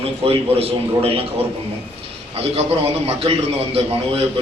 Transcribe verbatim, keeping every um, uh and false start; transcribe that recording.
கோயில் போகிற ஜோன் ரோடெல்லாம் கவர் பண்ணணும். அதுக்கப்புறம் வந்து மக்கள்கிட்ட வந்த மனுவை.